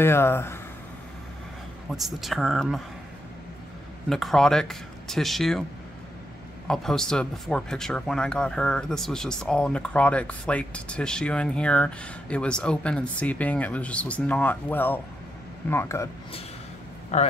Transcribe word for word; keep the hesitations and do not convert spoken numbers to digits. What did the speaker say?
Uh, what's the term? Necrotic tissue. I'll post a before picture of when I got her. This was just all necrotic flaked tissue in here. It was open and seeping. It was just was not well, not good. All right.